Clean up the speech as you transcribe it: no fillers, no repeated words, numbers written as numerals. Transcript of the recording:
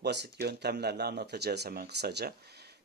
Basit yöntemlerle anlatacağız hemen kısaca.